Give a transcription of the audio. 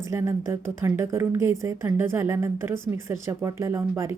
भाजल्यानंतर तो थंड करून घ्यायचा आहे. थंड झाल्यानंतरच मिक्सरच्या पॉटला लावून बारीक.